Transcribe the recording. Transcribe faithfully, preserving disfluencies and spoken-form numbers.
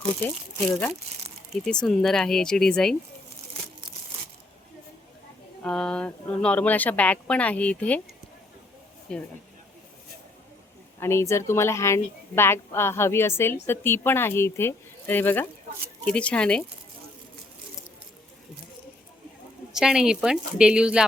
होते. हे बघा, किती सुंदर आहे याची डिझाईन. नॉर्मल अशा बॅग पण आहे इथे. हे बघा. आणि जर तुम्हाला हँड बॅग हवी असेल तर ती पण आहे इथे. तर हे बघा, किती छान आहे. छान आहे ही पण डेली यूजला.